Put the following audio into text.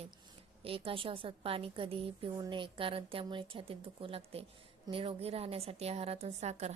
एका श्वासात पाणी कधीही पिऊ नये, कारण त्यामुळे छातीत दुखू लागते. निरोगी राहण्यासाठी आहारातून साखर.